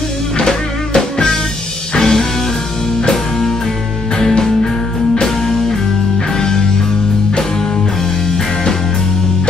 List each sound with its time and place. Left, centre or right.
0.4 s music: centre